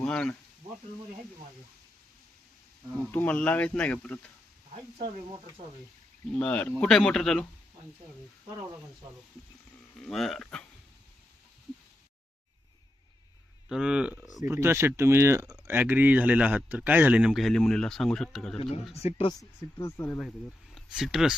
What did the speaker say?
हा ना. बॉटलमध्ये आहे की माझ्या. मग तुम्हाला लागायचं नाही का परत? आहे, चालू आहे, मोटर चालू आहे. बर, कुठे आहे मोटर चालू? पाणी चालू आहे, करावं लागेल चालू. बर, तर पृथ्वीराज शेठ, तुम्ही ॲग्री झालेला आहात, तर काय झाले नेमकं ह्या लिंबोणीला, सांगू शकता का जर थोडंसं? सिट्रस झालेला आहे त्याच्यावर. सिट्रस.